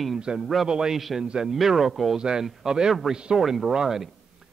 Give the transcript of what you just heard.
And revelations and miracles and of every sort and variety.